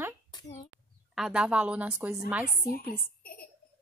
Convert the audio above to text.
A dar valor nas coisas mais simples.